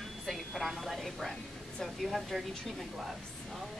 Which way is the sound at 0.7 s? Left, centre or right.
Centre.